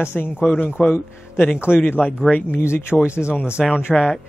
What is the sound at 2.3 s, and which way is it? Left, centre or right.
Speech, left.